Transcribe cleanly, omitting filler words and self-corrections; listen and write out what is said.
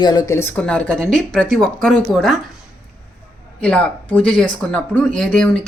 వీడియోలో తెలుసుకున్నారు కదండి. ప్రతి ఒక్కరూ కూడా ఇలా పూజ చేసుకున్నప్పుడు ఏ దేవునికి